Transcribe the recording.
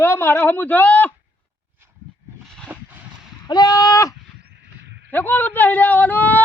મારા હમું જો. અલે, એ કોણ જ નહીં લેવાનું.